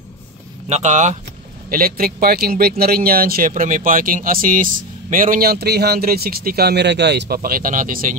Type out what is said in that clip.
Naka electric parking brake na rin yan. Syempre may parking assist. Meron niyang 360 camera guys. Papakita natin sa inyo.